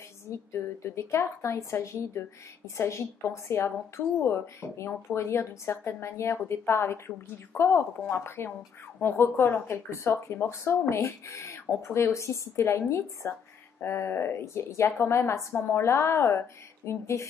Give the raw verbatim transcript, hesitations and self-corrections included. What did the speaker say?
Physique de, de Descartes, hein. Il s'agit de, il s'agit de penser avant tout, euh, et on pourrait dire d'une certaine manière au départ avec l'oubli du corps. Bon, après on, on recolle en quelque sorte les morceaux, mais on pourrait aussi citer Leibniz. Il euh, y a quand même à ce moment-là euh, une définition.